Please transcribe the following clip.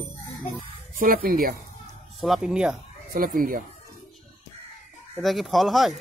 সোলাপ India. সোলাপ India. সোলাপ India. এটা কি ফল হয়?